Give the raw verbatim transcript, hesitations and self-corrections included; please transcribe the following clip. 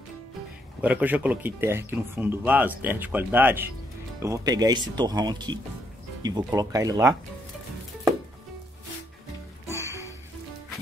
Agora que eu já coloquei terra aqui no fundo do vaso, terra de qualidade, eu vou pegar esse torrão aqui e vou colocar ele lá.